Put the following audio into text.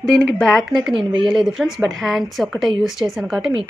దీనికి back neck నేను వేయలేదు friends, but hands ఒక్కటే యూస్ చేశాను కాబట్టి మీకు.